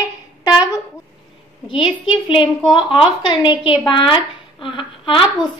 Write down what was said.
तब गैस की फ्लेम को ऑफ करने के बाद आप उस